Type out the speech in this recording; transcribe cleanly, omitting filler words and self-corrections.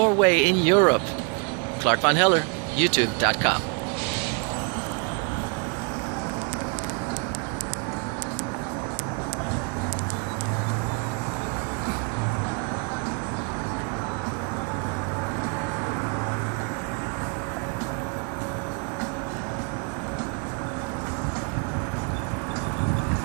Norway in Europe. Clark Von Heller, YouTube.com.